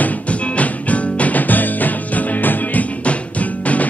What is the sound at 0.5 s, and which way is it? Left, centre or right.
Music, left.